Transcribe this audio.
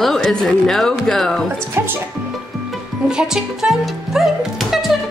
Is a no-go. Let's catch it. And catch it, fun, fun, catch it.